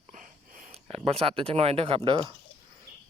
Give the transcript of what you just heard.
บ่ชัดจักหน่อยเด้อครับเด้อ